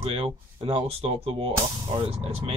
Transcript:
Well, and that will stop the water, or it's meant.